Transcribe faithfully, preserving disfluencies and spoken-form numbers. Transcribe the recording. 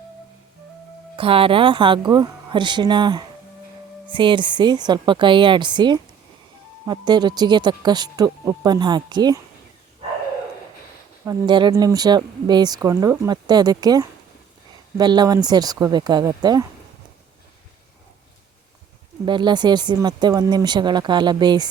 ಖಾರ ಹಾಗೂ ಅರಿಶಿಣ ಸೇರಿಸಿ ಸ್ವಲ್ಪ ಕೈ ಆಡಿಸಿ ಮತ್ತು ರುಚಿಗೆ ತಕ್ಕಷ್ಟು ಉಪ್ಪನ್ನು ಹಾಕಿ ಒಂದೆರಡು ನಿಮಿಷ ಬೇಯಿಸ್ಕೊಂಡು ಮತ್ತೆ ಅದಕ್ಕೆ ಬೆಲ್ಲವನ್ನು ಸೇರಿಸ್ಕೋಬೇಕಾಗತ್ತೆ. ಬೆಲ್ಲ ಸೇರಿಸಿ ಮತ್ತೆ ಒಂದು ನಿಮಿಷಗಳ ಕಾಲ ಬೇಯಿಸಿ.